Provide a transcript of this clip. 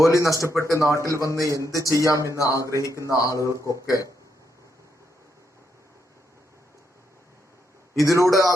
ജോലി നഷ്ടപ്പെട്ട് നാട്ടിൽ വന്ന് എന്ത് ചെയ്യാം എന്ന് ആഗ്രഹിക്കുന്ന ആളുകൾക്കൊക്കെ ഇതിലൂടെ.